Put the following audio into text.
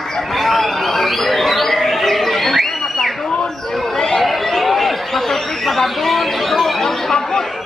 Mas Dantun, Mas Taufik, Mas Dantun itu bagus.